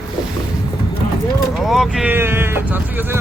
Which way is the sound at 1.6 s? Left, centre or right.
Centre.